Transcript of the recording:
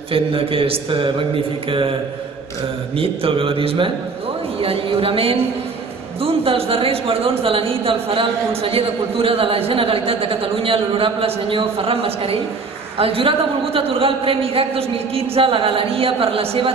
Fent aquesta magnífica nit del galerisme. I el lliurament d'un dels darrers guardons de la nit el farà el conseller de Cultura de la Generalitat de Catalunya, l'honorable senyor Ferran Mascarell. El jurat ha volgut atorgar el Premi GAC 2015 a la galeria per la seva